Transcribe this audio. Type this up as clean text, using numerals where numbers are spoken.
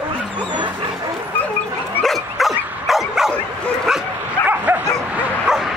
(no speech)